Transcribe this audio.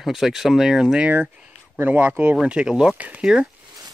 Looks like some there and there. We're going to walk over and take a look here.